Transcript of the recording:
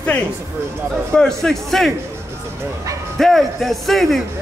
Verse 16. They that see thee.